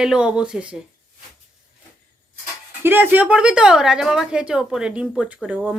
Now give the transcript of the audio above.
এলো অবশেষে। কিরে শুয়ে পড়বি তো? রাজা বাবা খেয়েছে ওপরে ডিম পোচ করে, ও।